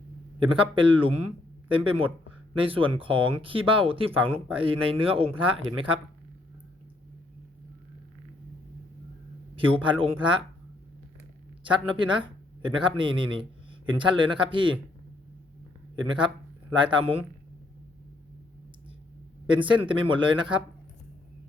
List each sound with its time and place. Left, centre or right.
0.3 s speech: right
9.7 s speech: right
11.6 s speech: right
16.0 s speech: centre
19.5 s speech: centre